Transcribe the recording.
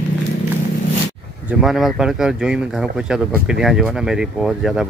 जुम्मा नमाज पढ़कर जो ही मैं घर पहुँचा तो बकरियाँ जो है ना मेरी बहुत ज़्यादा।